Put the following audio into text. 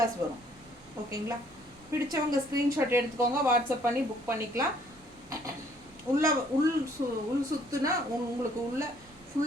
வரும். ஓகேங்களா? பிடிச்சவங்க ஸ்க்ரீன்ஷாட் எடுத்துக்கோங்க, வாட்ஸ்அப் பண்ணி புக் பண்ணிக்கலாம். உள்ள உள் சுத்துனா உங்களுக்கு உள்ள.